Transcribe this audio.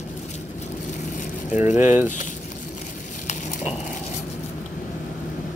Here it is.